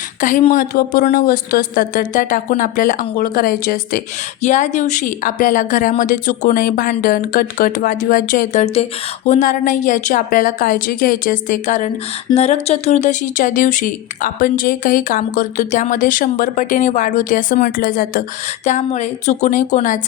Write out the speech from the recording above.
काही महत्त्वपूर्ण वस्तू असतात तर त्या टाकून आपल्याला अंघोळ करायची असते. या दिवशी आपल्याला घरामध्ये चुकूनही भांडण, कटकट, वादविवाद जे आहे तर ते होणार नाही याची आपल्याला काळजी घ्यायची असते. कारण नरक चतुर्दशीच्या दिवशी आपण जे काही काम करतो त्यामध्ये 100 पटीने वाढ होते असं म्हटलं जातं. त्यामुळे चुकूनही कोणाचं.